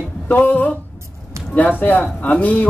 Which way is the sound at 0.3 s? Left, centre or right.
Left.